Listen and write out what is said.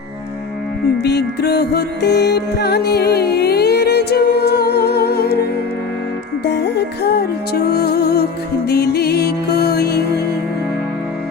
বিগ্রহতে প্রাণের জোর দেখার চোখ দিলি কই।